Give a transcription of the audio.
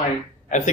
I think.